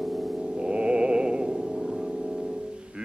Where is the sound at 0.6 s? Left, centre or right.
Right.